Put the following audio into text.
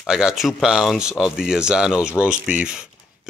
I got 2 pounds of the Zano's roast beef.